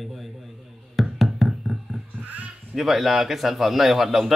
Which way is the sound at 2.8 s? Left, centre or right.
Centre.